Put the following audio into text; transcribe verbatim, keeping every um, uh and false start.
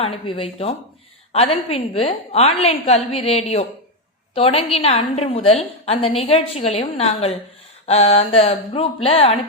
அனுப்பி வைத்தோம். அதன் பின்பு ஆன்லைன் கல்வி ரேடியோ தொடங்கின அன்று முதல் அந்த நிகழ்ச்சிகளையும் நாங்கள் அந்த குரூப்பில் அனுப்பி.